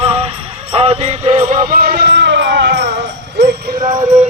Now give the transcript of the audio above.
आदिदेव बरवा, हे खिलारे.